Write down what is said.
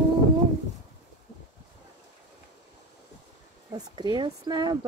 Воскресная.